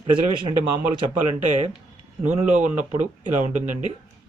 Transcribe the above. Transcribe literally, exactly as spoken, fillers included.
Preservation అంటే మామూలుగా చెప్పాలంటే నూనెలో ఉన్నప్పుడు ఇలా ఉంటుందండి.